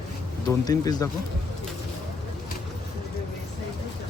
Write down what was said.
दोन तीन पीस दाखव.